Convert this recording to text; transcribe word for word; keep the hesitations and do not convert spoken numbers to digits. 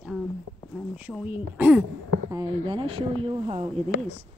Um, I'm showing, I'm gonna show you how it is.